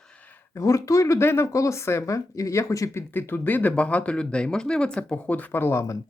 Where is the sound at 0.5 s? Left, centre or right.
Left.